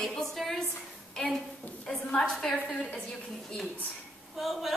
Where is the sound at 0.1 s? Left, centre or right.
Centre.